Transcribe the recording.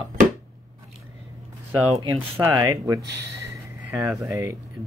So inside, which has a